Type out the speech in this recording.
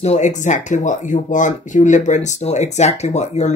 Know exactly what you want. You Librans know exactly what you're